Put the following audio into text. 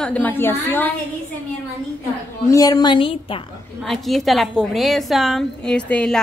De maquillación. Mi hermana, le dice mi hermanita. Mi hermanita. Aquí está la pobreza,